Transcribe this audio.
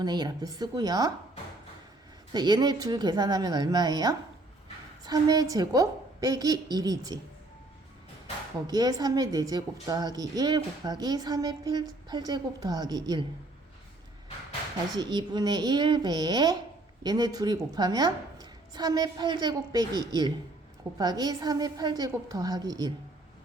1 앞에 쓰고요. 얘네 둘 계산하면 얼마예요? 3의 제곱 빼기 1이지. 거기에 3의 4제곱 더하기 1 곱하기 3의 8제곱 더하기 1. 다시 2분의 1배에 얘네 둘이 곱하면 3의 8제곱 빼기 1 곱하기 3의 8제곱 더하기 1.